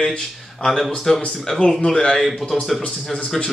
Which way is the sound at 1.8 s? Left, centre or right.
Left.